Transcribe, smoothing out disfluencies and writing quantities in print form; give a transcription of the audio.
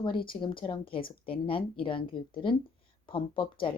처벌이 지금처럼 계속되는 한 이러한 교육들은 범법자를